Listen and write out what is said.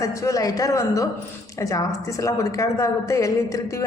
ಹಚ್ಚುವ ಲೈಟರ್ ಒಂದು ಜಾಸ್ತಿ ಸಲ ಹುಡುಕಾಡ್ದಾಗುತ್ತೆ, ಎಲ್ಲಿ ಇಟ್ಟಿರ್ತೀವಿ.